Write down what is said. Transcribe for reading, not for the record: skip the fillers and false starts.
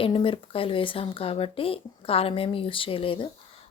ఎండుమిరపకాయలు వేసాం కాబట్టి కారం ఏమి యూస్ చేయలేదు.